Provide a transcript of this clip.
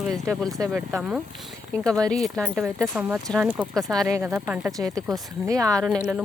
వెజిటేబుల్సే పెడతాము. ఇంకా వరి ఇట్లాంటివి అయితే సంవత్సరానికి ఒక్కసారే కదా పంట చేతికి వస్తుంది. 6 నెలలు.